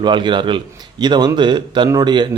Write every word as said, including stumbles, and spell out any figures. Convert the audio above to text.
வாழ்கிறார்கள். இதை வந்து தன்னுடைய.